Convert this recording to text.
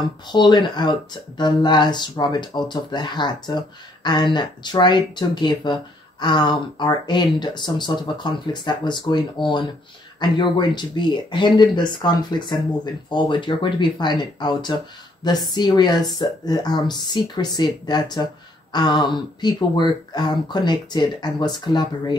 Pulling out the last rabbit out of the hat and try to give or end some sort of a conflict that was going on. And you're going to be ending this conflicts and moving forward. You're going to be finding out the serious secrecy that people were connected and was collaborating.